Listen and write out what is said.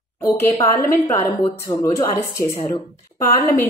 Okay, parliament ప్రారంభోత్సవం రోజు arrest చేశారు. పార్లమెంట్.